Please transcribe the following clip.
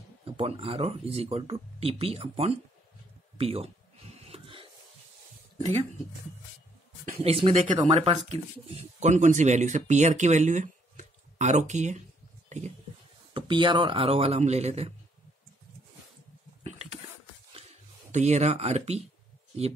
Upon RO is equal to TP upon PO। ठीक है, इसमें देखें तो हमारे पास कौन कौन सी वैल्यू है, PR की वैल्यू है, RO की है। ठीक है, तो PR और RO वाला हम ले लेते हैं। ठीक है, तो ये रहा RP, ये।